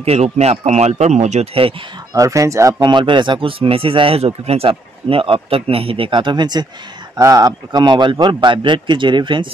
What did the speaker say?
के रूप में आपका मोबाइल पर मौजूद है। और फ्रेंड्स आपका मोबाइल पर ऐसा कुछ मैसेज आया है जो कि फ्रेंड्स आपने अब तक नहीं देखा। तो फ्रेंड्स आपका मोबाइल पर वाइब्रेट के जरिए फ्रेंड्स।